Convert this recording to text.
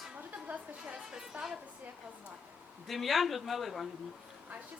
Можете, будь ласка, ще раз представитися, як вас звати? Дем'ян Людмила Іванівна. А що